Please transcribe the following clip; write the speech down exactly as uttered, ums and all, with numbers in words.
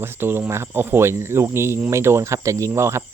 ศัตรูลงมาครับ โอ้โห ลูกนี้ยิงไม่โดนครับ แต่ยิงว่าวครับ